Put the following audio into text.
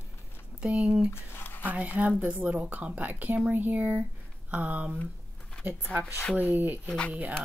Thing. I have this little compact camera here. It's actually a